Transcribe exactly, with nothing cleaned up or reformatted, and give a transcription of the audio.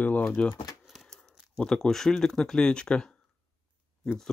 L Audio. Вот такой шильдик, наклеечка.